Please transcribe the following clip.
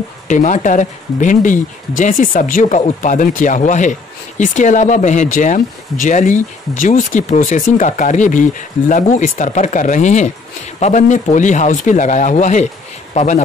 टमाटर, भिंडी जैसी सब्जियों का उत्पादन किया हुआ है। इसके अलावा वह jam, jelly, juice की प्रोसेसिंग का कार्य भी लघु स्तर पर कर रहे हैं। पवन ने पॉली हाउस भी लगाया हुआ है। पवन।